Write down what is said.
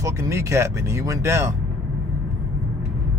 Fucking kneecap and he went down.